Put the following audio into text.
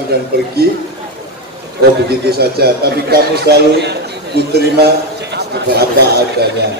Dan pergi, oh begitu saja. Tapi kamu selalu kuterima apa-apa adanya.